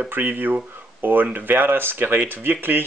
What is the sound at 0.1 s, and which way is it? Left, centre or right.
A man's voice, right.